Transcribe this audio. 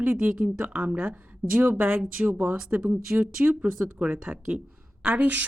দিয়ে কিন্তু আমরা জিও ব্যাগ, জিও বস্তা এবং জিও টিউব প্রস্তুত করে থাকি। আর এই